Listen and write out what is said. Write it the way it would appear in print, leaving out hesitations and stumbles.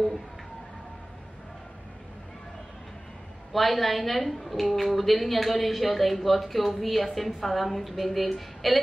O eyeliner, o delineador em gel da Inglot, que eu ouvia sempre falar muito bem dele. Ele é